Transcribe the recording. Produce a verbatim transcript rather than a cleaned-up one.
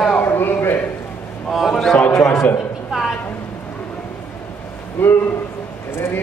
Out a little bit. Side tricep. Blue, and then the